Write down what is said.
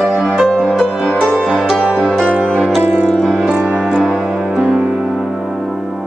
(no speech)